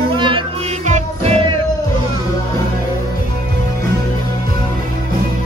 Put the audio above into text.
And we must say.